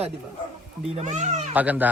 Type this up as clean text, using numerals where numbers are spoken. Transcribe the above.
Di ba? Hindi naman Paganda.